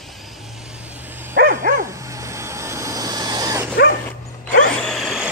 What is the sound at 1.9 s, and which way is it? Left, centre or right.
Vehicle, centre.